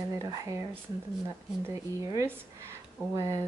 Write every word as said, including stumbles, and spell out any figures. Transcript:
Little hairs in the, in the ears with.